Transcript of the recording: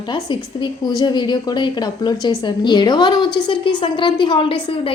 6th week పూజ video కూడా ఇక్కడ upload చేశాను. ఏడో వారం వచ్చేసరికి సంక్రాంతి హాలిడేస్.